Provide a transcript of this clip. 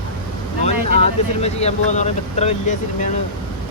മോൻ ആദ്യ സിനിമ ചെയ്യാൻ പോവാന്ന് പറയുമ്പോൾ എത്ര വലിയ സിനിമയാണ്.